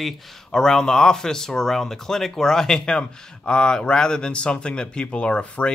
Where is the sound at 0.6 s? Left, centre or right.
Centre.